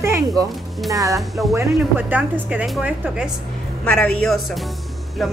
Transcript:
Tengo nada, lo bueno y lo importante es que tengo esto que es maravilloso. Lo